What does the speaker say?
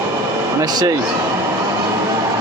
মানে সেই।